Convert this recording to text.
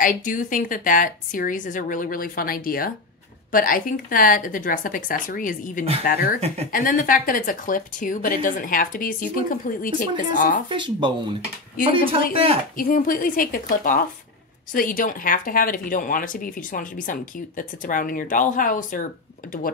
I do think that that series is a really, really fun idea. But I think that the dress-up accessory is even better. And then the fact that it's a clip, too, but it doesn't have to be. So you can completely take this off. Fish bone. You can completely take the clip off so that you don't have to have it if you don't want it to be. If you just want it to be something cute that sits around in your dollhouse or